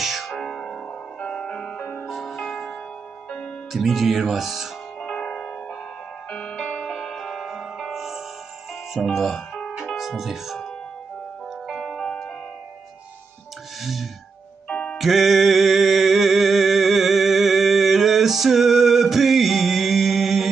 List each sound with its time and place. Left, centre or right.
0.0 s music: centre
0.3 s music: centre
1.8 s music: left
2.0 s music: centre
3.7 s speech: centre
5.0 s music: centre
8.9 s speech: centre
11.6 s music: centre
13.7 s music: centre
14.7 s music: left
15.0 s music: centre